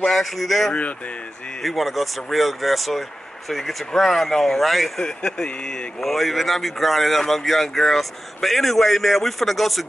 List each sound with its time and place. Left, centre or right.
0.1 s speech: centre
5.0 s speech: centre
5.9 s speech: centre